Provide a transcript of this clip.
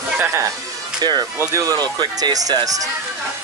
Here, we'll do a little quick taste test.